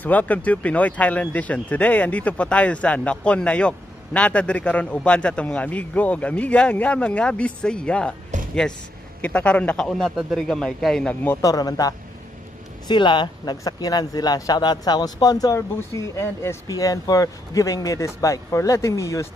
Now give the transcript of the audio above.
Welcome to Pinoy Thailand Edition. Today, andito po tayo sa Nakhon Nayok. Nata diri karon uban sa atong mga amigo ug amiga nga mga Bisaya. Yes, kita karon nakauna ta diri gamay kay nagmotor naman ta. Sila, nagsakyanan sila. Shout out sa akong sponsor, Busi and SPN, for giving me this bike, for letting me use.